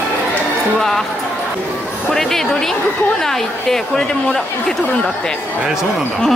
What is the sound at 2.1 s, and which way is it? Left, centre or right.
A woman's voice, centre.